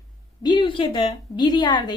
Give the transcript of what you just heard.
Bir ülkede, bir yerde.